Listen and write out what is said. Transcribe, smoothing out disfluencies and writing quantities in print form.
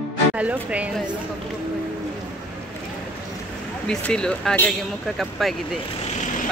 Hello friends, ಬಿಸಿಲು, ಹಾಗಾಗಿ ಮುಖ ಕಪ್ಪಾಗಿದೆ.